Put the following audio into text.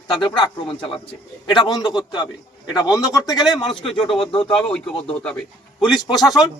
তাদের উপরে আক্রমণ চালাচ্ছে। এটা বন্ধ করতে হবে। এটা বন্ধ করতে গেলে মানুষকে জোটবদ্ধ হতে হবে, ঐক্যবদ্ধ হতে হবে। পুলিশ প্রশাসন।